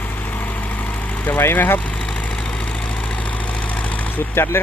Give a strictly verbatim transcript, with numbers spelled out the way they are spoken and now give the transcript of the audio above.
จะไหวไหมครับ สุดจัดเลย